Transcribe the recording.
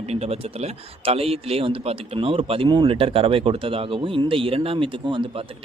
அப்படின்ற பட்சத்தில் தலையீத்துலேயே வந்து பார்த்துக்கிட்டோம்னா ஒரு 13 லிட்டர் கறவை கொடுத்ததாகவும் இந்த இரண்டாம் ஈத்துக்கும் வந்து பார்த்துக்கிட்டிங்க.